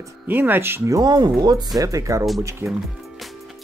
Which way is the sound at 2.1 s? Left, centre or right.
Right.